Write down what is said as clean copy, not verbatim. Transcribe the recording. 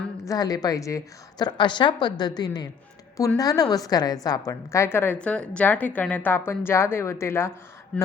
झाले पाहिजे. तर अशा पद्धतीने पुन्हा नवस करायचा. आपण काय करायचं, ज्या ठिकाणी आता आपण ज्या देवतेला.